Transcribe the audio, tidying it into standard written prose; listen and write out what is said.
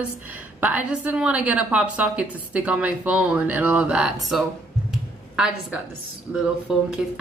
But I just didn't want to get a PopSocket to stick on my phone and all of that. So I just got this little phone case.